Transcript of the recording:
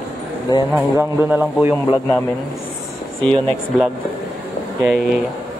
Then hanggang doon na lang po yung vlog namin. See you next vlog. Okay.